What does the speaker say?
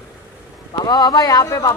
बाबा बाबा यहाँ पे बाबा।